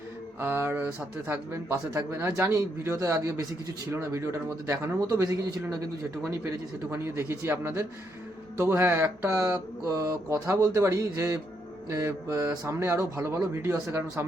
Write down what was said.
আর সাথে থাকবেন, পাশে থাকবেন। আর জানি ভিডিওতে আজকে বেশি কিছু ছিল না, ভিডিওটার মধ্যে দেখানোর মতো বেশি কিছু ছিল না, কিন্তু যেটুকুনি পেরেছি সেটুকুনি দেখিয়েছি আপনাদের। তবু হ্যাঁ, একটা কথা বলতে পারি যে সামনে আরও ভালো ভালো ভিডিও আসে, কারণ সামনে।